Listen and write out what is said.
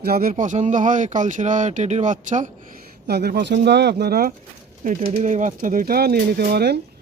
যাদের পছন্দ হয় কালশিরা টেডির বাচ্চা, যাদের পছন্দ হয় আপনারা এই টেডির এই বাচ্চা দুইটা নিয়ে নিতে পারেন।